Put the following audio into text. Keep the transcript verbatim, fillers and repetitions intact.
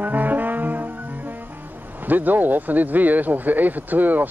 Dit doolhof en dit weer is ongeveer even treurig als